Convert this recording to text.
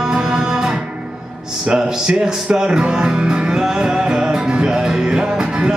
Со всех сторон.